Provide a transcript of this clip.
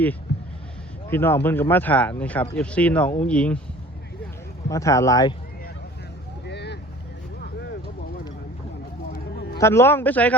พี่น้องเพิ่นก็มาถ่านี่ครับ FC น้องอุ้งอิง มาถ่าหลาย ท่านรองไปใส่ครับ